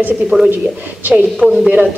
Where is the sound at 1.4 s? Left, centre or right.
Centre.